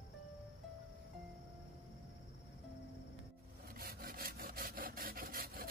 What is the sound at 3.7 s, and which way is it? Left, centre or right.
Wood, right.